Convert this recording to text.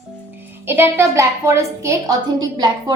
এটা একটা black forest cake, authentic black.